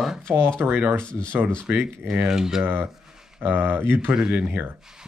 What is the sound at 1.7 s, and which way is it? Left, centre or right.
Speech, right.